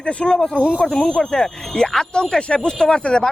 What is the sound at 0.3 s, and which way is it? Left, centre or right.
Speech, centre.